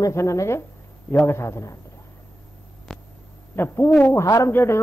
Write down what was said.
అనేది యోగ సాధన అంటే. పువ్వు హారం చేయడం.